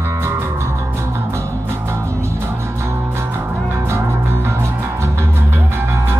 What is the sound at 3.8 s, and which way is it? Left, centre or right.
Music, right.